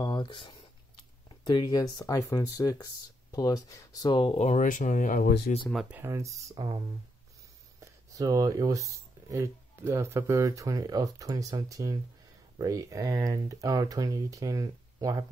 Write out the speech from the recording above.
Box 3DS iPhone 6 Plus. So originally I was using my parents' so it was February 20 of 2017, right? And 2018. What happened?